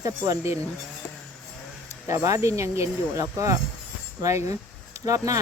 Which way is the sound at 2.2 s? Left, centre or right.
Right.